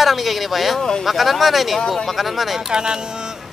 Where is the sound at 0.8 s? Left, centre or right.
Left.